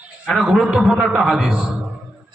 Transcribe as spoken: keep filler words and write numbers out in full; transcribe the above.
একটা গুরুত্বপূর্ণ একটা হাদিস।